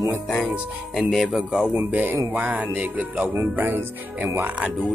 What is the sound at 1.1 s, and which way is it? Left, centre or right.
Speech, centre.